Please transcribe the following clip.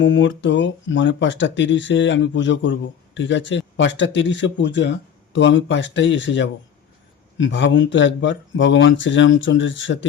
মুহূর্ত মানে 5:30-এ আমি পুজো করব, ঠিক আছে? 5:30-এ পূজা, তো আমি 5টায় এসে যাব। ভাবুন তো একবার, ভগবান শ্রীরামচন্দ্রের সাথে।